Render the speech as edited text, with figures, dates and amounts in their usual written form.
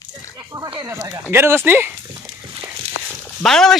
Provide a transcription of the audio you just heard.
গেরে যাসনি? বাংলাদেশ।